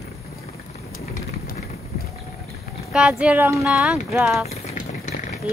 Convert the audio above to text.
Kaziranga grass.